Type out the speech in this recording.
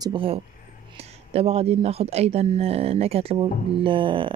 تبغيو. دابا غادي ناخذ أيضا نكهة.